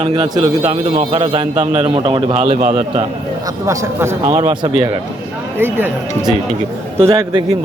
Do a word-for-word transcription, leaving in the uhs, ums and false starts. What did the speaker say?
কেনা ছিল, কিন্তু আমি তো মখারা জানতাম না এর মোটামুটি ভালোই বাজারটা। আপনার বাসা বাসা? আমার বাসা বিয়াঘাট। এই বিয়াঘাট। জি, thank you. তো যাই হোক, দেখি।